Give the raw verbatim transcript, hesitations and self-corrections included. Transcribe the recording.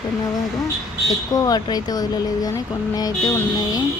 ఎక్కువ వాటర్ అయితే వదలలేదు కానీ కొన్ని అయితే ఉన్నాయి.